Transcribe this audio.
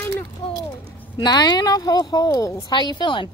9 holes. 9 whole holes. How you feeling?